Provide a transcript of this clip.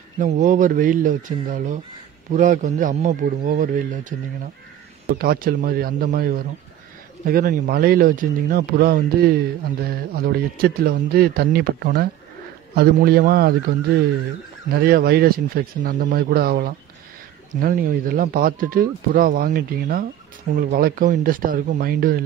இல்லை ஓவர் வெயிலில் வச்சுருந்தாலோ புறாவுக்கு வந்து அம்மை போடும். ஓவர் வெயிலில் வச்சுருந்தீங்கன்னா ஒரு காய்ச்சல் மாதிரி அந்த மாதிரி வரும். அதுக்கப்புறம் நீங்கள் மழையில் வச்சுருந்தீங்கன்னா புறா வந்து அந்த அதோடய எச்சத்தில் வந்து தண்ணி பட்டோன்னே அது மூலியமாக அதுக்கு வந்து நிறைய வைரஸ் இன்ஃபெக்ஷன் அந்த மாதிரி கூட ஆகலாம். அதனால் நீங்கள் இதெல்லாம் பார்த்துட்டு புறா வாங்கிட்டீங்கன்னா உங்களுக்கு வளர்க்கவும் இன்ட்ரெஸ்ட்டாக இருக்கும், மைண்டும்.